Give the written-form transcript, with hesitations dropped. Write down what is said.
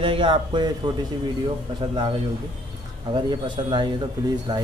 है कि आपको ये छोटी सी वीडियो पसंद आ गई होगी। अगर ये पसंद आई है तो प्लीज़ लाइक।